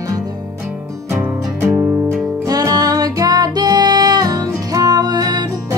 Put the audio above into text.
Another. And I'm a goddamn coward.